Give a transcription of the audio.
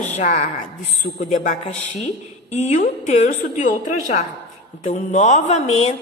Jarra de suco de abacaxi e um terço de outra jarra. Então, novamente,